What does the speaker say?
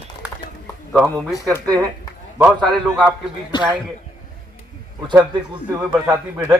तो हम उम्मीद करते हैं बहुत सारे लोग आपके बीच में आएंगे, उछलते कूदते हुए बरसाती मेढक।